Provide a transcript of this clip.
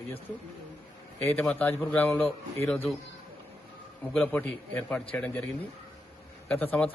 చేస్తూ ఏదైతే మా తాజ్పూర్ గ్రామంలో ఈరోజు ముగ్గుల పోటీ ఏర్పాటు చేయడం జరిగింది. గత సంవత్సరం.